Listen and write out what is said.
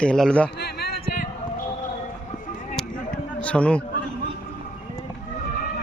লালুদা, Sonu.